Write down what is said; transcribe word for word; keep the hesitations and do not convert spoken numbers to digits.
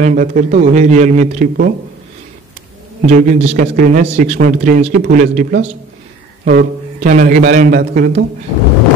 में बात करें तो वो है Realme three Pro, जो कि जिसका स्क्रीन है six point three inch की full H D plus. और कैमरा के बारे में बात करें तो।